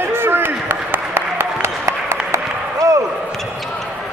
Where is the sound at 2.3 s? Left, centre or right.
Right.